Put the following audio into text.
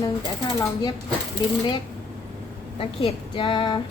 นึงแต่ถ้าเราเย็บริมเล็ก ตะเข็บจะ